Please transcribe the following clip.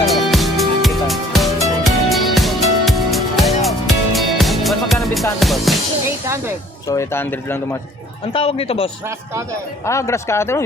Boss, magkano bintahan to, boss? 800. So, 800 lang tumas. Ang tawag dito, boss? Grass cutter. Ah, grass cutter.